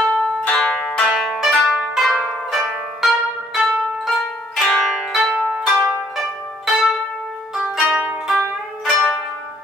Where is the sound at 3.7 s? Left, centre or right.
Centre.